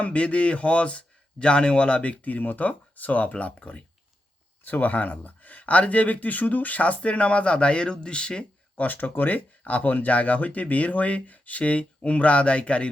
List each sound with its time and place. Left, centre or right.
0.0 s speech: left
8.7 s speech: left